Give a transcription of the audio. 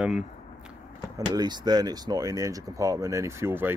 And at least then it's not in the engine compartment, any fuel vapor.